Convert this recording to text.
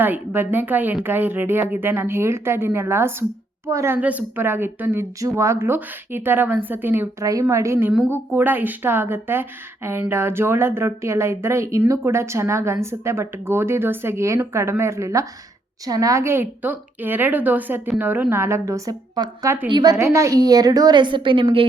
ಬದನೆಕಾಯಿ ಎಣ್ಗಾಯಿ ರೆಡಿಯಾಗಿದೆ. ನಾನು ಹೇಳ್ತಾ ಇದ್ದೀನಲ್ಲ, ಸೂಪರ್ ಅಂದರೆ ಸೂಪರಾಗಿತ್ತು ನಿಜವಾಗ್ಲೂ. ಈ ಥರ ಒಂದು ಸತಿ ನೀವು ಟ್ರೈ ಮಾಡಿ, ನಿಮಗೂ ಕೂಡ ಇಷ್ಟ ಆಗುತ್ತೆ. ಆ್ಯಂಡ್ ಜೋಳದ ರೊಟ್ಟಿ ಎಲ್ಲ ಇದ್ದರೆ ಇನ್ನೂ ಕೂಡ ಚೆನ್ನಾಗಿ ಅನಿಸುತ್ತೆ. ಬಟ್ ಗೋಧಿ ದೋಸೆಗೆ ಏನು ಕಡಿಮೆ ಇರಲಿಲ್ಲ, ಚೆನ್ನಾಗೇ ಇತ್ತು. 2 ದೋಸೆ ತಿನ್ನೋರು 4 ದೋಸೆ ಪಕ್ಕಾ ತಿಂತಾರೆ. ಇವತ್ತಿನ ಈ ಎರಡೂ ರೆಸಿಪಿ ನಿಮಗೆ.